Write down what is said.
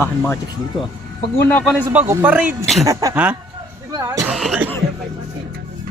Mga chicks dito ah. Pag una ko na sa bago, parade. Ha? Diba?